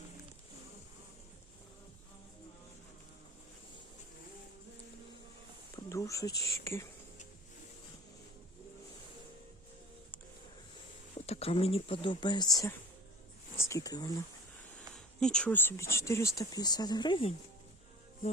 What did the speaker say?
Подушечки. Отака мені подобається. Скільки вона? Нічого собі, 450 гривень.